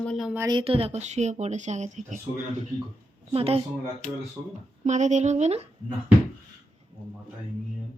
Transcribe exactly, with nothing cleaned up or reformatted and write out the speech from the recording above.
লম্বা। আর এ তো দেখো শুয়ে পড়েছে আগে থেকে। শোবে না তো কি করে? মাথায়- শোয়ার সময় রাত্রেবেলা শোবে না? মাথায় তেল মাখবে না? না, ওর মাথায় নিয়ে।